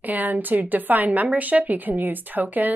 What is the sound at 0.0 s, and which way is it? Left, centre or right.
Speech, right.